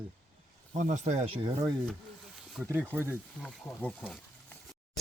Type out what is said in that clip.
Вон настоящі герої, котрі ходять в обход.